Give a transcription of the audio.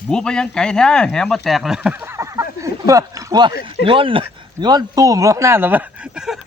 บูไปยังไก่แท้แหมมาแตกเลย ว่าโยนโยนตูมแล้วนั่นหรอ